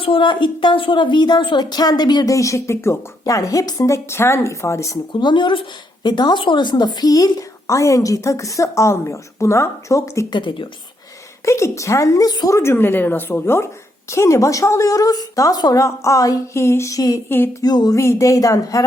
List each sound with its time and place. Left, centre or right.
0.1 s a woman's voice: left
2.3 s a woman's voice: left
5.2 s a woman's voice: left
10.2 s speech: left
11.4 s a woman's voice: left
12.7 s a woman's voice: left
17.2 s speech: left
17.5 s a sound: left
17.9 s a woman's voice: left